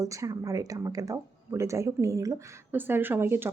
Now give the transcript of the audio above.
বলছে আমার এটা আমাকে দাও বলে, যাই হোক নিয়ে নিল। তো স্যার সবাইকে।